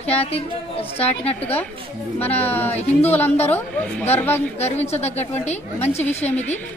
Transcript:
ఖ్యాతి చాటినట్టుగా మన హిందువులందరూ గర్వించదగ్గటువంటి మంచి విషయం ఇది.